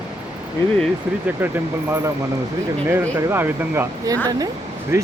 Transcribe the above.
ఇది శ్రీచక్ర టెంపుల్ మాదిరి మనం శ్రీచక్ర మేరు ఉంటుంది కదా, ఆ విధంగా. ఏంటండి? శ్రీ.